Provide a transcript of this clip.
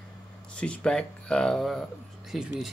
Switchback HVAC.